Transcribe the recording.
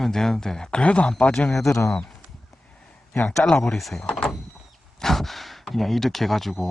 되는데 그래도 안 빠지는 애들은 그냥 잘라버리세요. 그냥 이렇게 해가지고.